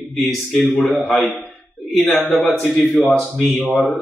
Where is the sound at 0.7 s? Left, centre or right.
Left.